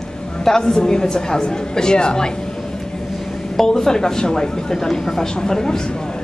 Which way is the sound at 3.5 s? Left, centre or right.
Centre.